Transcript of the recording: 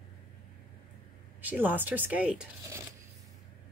She lost her skate.